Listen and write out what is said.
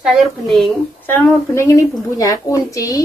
Sayur bening. Sayur bening ini bumbunya kunci.